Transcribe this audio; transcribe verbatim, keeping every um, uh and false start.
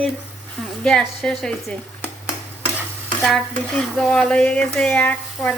Gas শেষ হয়েছে, চাটনিতে জল হয়ে গেছে এক।